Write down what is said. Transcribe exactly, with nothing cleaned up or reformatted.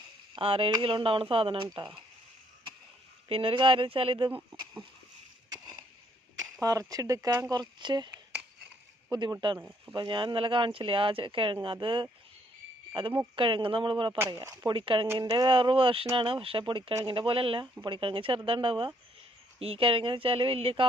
ആറേഴ് കിലോ ഉണ്ടാവുന്ന സാധനമാണ് കേട്ടോ. പിന്നെ ഒരു കാര്യം വെച്ചാൽ ഇത് പറിച്ചെടുക്കാൻ കുറച്ച് ബുദ്ധിമുട്ടാണ്. അപ്പോൾ ഞാൻ ഇന്നലെ കാണിച്ചില്ലേ ആ കിഴങ്ങ്, അത് അത് മുക്കിഴങ്ങ് നമ്മൾ ഇവിടെ പറയുക. പൊടിക്കിഴങ്ങിന്റെ വേറൊരു വേർഷനാണ്, പക്ഷേ പൊടിക്കിഴങ്ങിന്റെ പോലെയല്ല. പൊടിക്കിഴങ്ങ് ചെറുതുണ്ടാവുക, ഈ കിഴങ്ങ് വെച്ചാൽ വലിയ.